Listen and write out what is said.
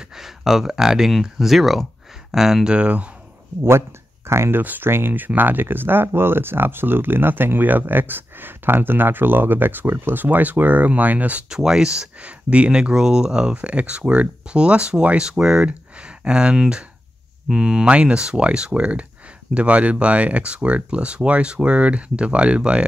Of adding 0. And what kind of strange magic is that? Well, it's absolutely nothing. We have x times the natural log of x squared plus y squared minus twice the integral of x squared plus y squared and minus y squared divided by x squared plus y squared divided by